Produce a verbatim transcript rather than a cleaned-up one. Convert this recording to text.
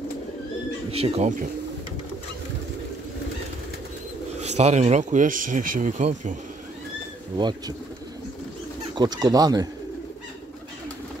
Niech się kąpią. W starym roku jeszcze niech się wykąpią. Zobaczcie. Koczkodany.